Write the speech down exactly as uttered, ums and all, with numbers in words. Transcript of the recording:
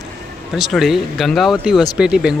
Friends ನೋಡಿ, ಗಂಗಾವತಿ ಹೊಸಪೇಟೆ ಬೆಂಗಳೂರು.